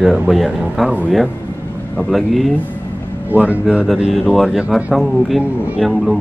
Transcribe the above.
Tidak banyak yang tahu ya, apalagi warga dari luar Jakarta mungkin yang belum.